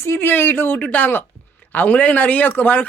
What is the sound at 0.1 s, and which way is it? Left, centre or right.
Speech, left.